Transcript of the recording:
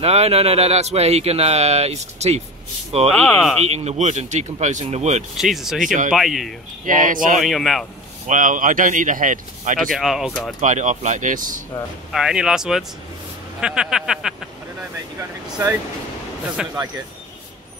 No, no, no, no. That's where he can, his teeth for eating the wood and decomposing the wood. Jesus, so he can bite you while in your mouth. Well, I don't eat the head. I just bite it off like this. Okay, oh, oh God. All right, any last words? I don't know, mate. You got anything to say? Doesn't look like it.